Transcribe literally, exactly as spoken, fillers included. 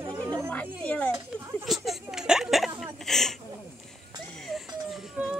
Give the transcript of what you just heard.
പട്ടികളെ.